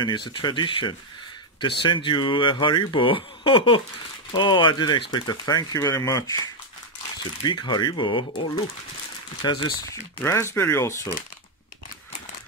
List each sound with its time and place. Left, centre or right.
0.0 s speech: centre
7.4 s speech: centre
9.4 s speech: centre